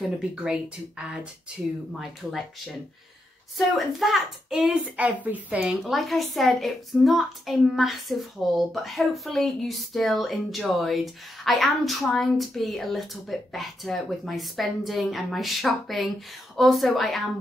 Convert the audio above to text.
Going to be great to add to my collection. So that is everything. Like I said, it's not a massive haul, but hopefully you still enjoyed. I am trying to be a little bit better with my spending and my shopping. Also, I am